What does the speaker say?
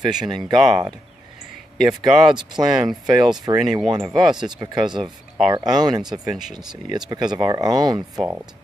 In God. If God's plan fails for any one of us, it's because of our own insufficiency. It's because of our own fault.